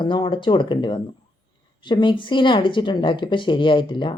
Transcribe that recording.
ഒന്ന് ഉടച്ചു കൊടുക്കേണ്ടി വന്നു. പക്ഷെ മിക്സിയിൽ അടിച്ചിട്ടുണ്ടാക്കിയപ്പോൾ ശരിയായിട്ടില്ല.